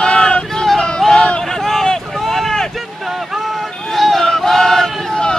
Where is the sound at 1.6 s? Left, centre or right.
Centre.